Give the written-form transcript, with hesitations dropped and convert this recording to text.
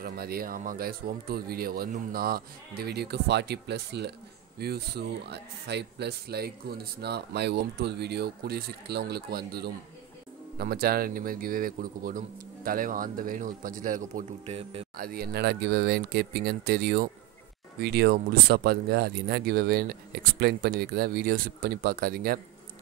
மாதிரி. ஆமாம் guys, home tour video வரணும்னா இந்த வீடியோக்கு 40+ வியூஸு 5+ லைக்கும் வந்துச்சுன்னா my home tour video கூடிய சீக்கிரத்தில் உங்களுக்கு வந்துடும். நம்ம சேனல் இனிமேல் கிவ்அவே கொடுக்கப்படும். தலைவன் ஆந்த வேணும் ஒரு பஞ்சு டைலாக்கை போட்டு விட்டு அது என்னடா கிவ்அவேன்னு கேட்பீங்கன்னு தெரியும். வீடியோ முழுசாக பாருங்கள், அது என்ன கிவ்அவேன்னு எக்ஸ்பிளைன் பண்ணியிருக்கிறேன். வீடியோ ஸ்கிப் பண்ணி பார்க்காதீங்க.